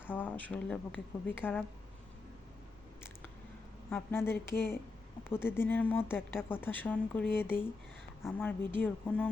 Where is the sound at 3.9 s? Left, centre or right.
Centre.